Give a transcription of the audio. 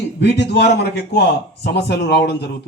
వీటి ద్వారా మనకు ఎక్కువ సమస్యలు రావడం జరుగుతుంది.